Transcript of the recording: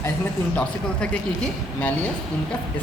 আর এখানে তিনটা অসিকল থাকে, কি কি? Malleus, incus.